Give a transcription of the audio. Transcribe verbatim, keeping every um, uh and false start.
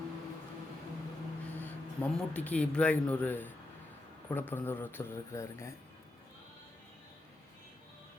மம்முட்டிக்கு இப்ராஹிம்னு ஒரு கூட பிறந்தவர் ஒருத்தர் இருக்கிறாருங்க.